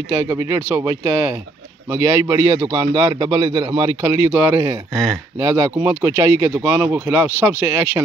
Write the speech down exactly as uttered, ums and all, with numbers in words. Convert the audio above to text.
बचता है, कभी डेढ़ सौ बचता है। महंगाई बढ़ी है, दुकानदार डबल इधर हमारी खलड़ी उतार रहे हैं। लिहाजा हुकूमत को चाहिए कि दुकानों के खिलाफ सबसे एक्शन।